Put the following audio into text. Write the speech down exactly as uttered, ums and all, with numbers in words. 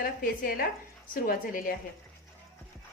त्याला फेस यायला सुरुवात झालेली आहे.